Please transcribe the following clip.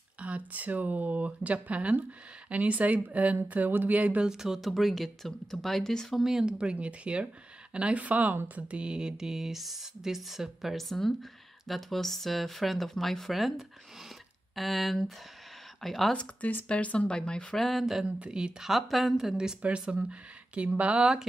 to Japan and is able and would be able to bring it, to buy this for me and bring it here. And I found this person that was a friend of my friend, and I asked this person by my friend, and it happened, and this person came back.